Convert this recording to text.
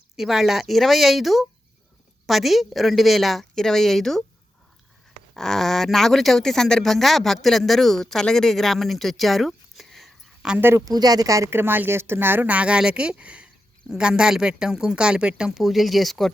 ఇవాళ 25/10/2025 నాగుల చవితి సందర్భంగా భక్తులందరూ చల్లగిరి గ్రామం నుంచి వచ్చారు. అందరూ పూజాది కార్యక్రమాలు చేస్తున్నారు. నాగాలకి గంధాలు పెట్టడం, కుంకాలు పెట్టడం, పూజలు చేసుకోవటం.